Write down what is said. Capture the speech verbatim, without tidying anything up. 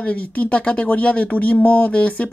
De distintas categorías de turismo de ese.